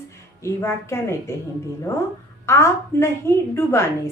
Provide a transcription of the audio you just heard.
ఈ వాక్యాన్ని అయితే హిందీలో ఆప్ నహి డుబానే.